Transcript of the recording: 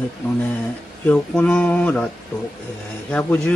横のラット、110。